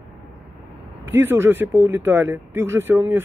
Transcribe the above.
Птицы уже все поулетали, ты их уже все равно не.